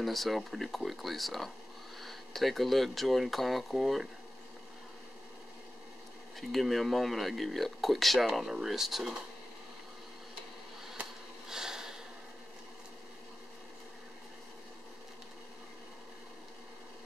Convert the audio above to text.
To sell pretty quickly, so take a look, Jordan Concord. If you give me a moment, I'll give you a quick shot on the wrist too.